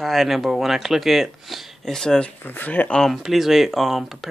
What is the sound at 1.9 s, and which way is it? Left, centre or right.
Speech, centre.